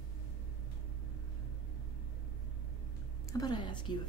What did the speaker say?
How about I ask you a